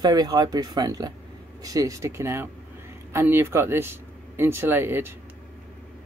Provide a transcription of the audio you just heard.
Very hybrid friendly. You can see it sticking out, and you've got this insulated.